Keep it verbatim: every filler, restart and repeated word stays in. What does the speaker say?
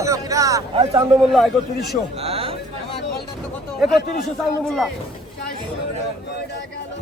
আর চান্দমোল্লা একত্রিশশো, একত্রিশশো চান্দমোল্লা।